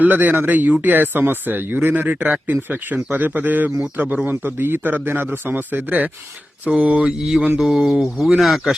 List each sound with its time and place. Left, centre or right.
0.0 s speech: right
4.3 s speech: right
6.7 s mantra: right
7.6 s speech: centre